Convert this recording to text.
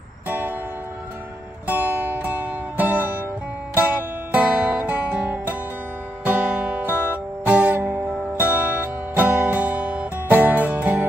(no speech)